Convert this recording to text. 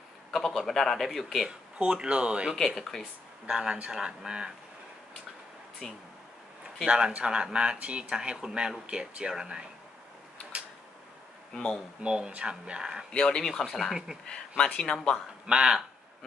ก็ปรากฏว่าดาราได้ไปอยู่เกต พูดเลย ลูกเกดกับคริส ดารันฉลาดมาก จริง ที่ ดารันฉลาดมากที่จะให้คุณแม่ลูกเกดเจียระไน มง มงฉ่ำยา เรียกว่าได้มีความฉลาด มาที่น้ำหวาน มาก